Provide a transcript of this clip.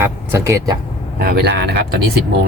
ครับสังเกตจากเวลานะครับ ตอนนี้ 10โมง